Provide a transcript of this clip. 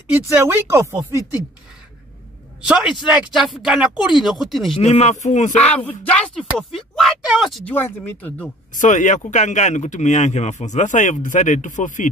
It's a week of forfeiting. So it's like chafika na kuli ine kuti nichite. Ni mafunso. I've just forfeit. What else do you want me to do? So yakukangani kuti muyankhe mafunso. That's why you've decided to forfeit.